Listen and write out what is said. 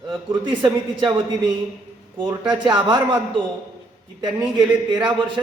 कृती समितीच्या वतीने कोर्टाचे आभार मानतो की त्यांनी गेले 13 वर्ष.